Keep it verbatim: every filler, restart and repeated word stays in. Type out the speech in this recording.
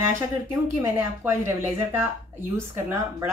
मैं आशा करती हूँ कि मैंने आपको आज रेवलाइजर का यूज़ करना बड़ा।